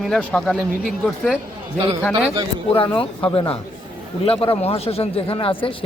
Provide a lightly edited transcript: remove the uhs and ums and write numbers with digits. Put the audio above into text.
মিলে সকালে মিটিং করছে যে এখানে পুরানো হবে না, উল্লাপাড়া মহাশ্মশান যেখানে আছে।